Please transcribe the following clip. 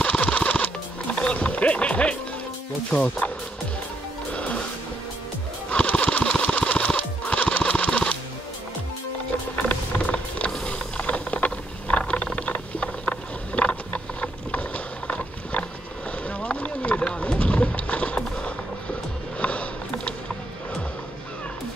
Hey, hey, hey! Watch out. Now, how many of you down here?